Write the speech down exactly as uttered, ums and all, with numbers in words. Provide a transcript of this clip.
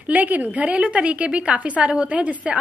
लेकिन घरेलू तरीके भी काफी सारे होते हैं जिससे।